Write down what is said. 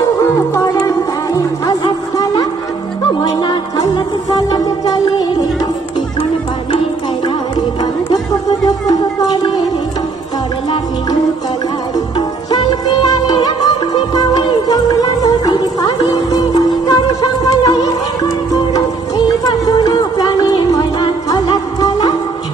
পরাণ তারে ছলাক ছলাক, ময়না ছলাক ছলাক চলে রে, পিছন পানে চাইনা রে, মন ধুপুক ধুপুক করে রে, তর লাগিল তলা রে। শাল পিয়ালের বংশী কাওয়াই জংলা নদীর পাড়িতে, তোর সঙ্গ লই এই বাসনা প্রাণে ময়না ছলাক ছলাক।